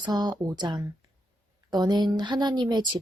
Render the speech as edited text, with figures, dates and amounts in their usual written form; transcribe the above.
5장. 너는 하나님의 집.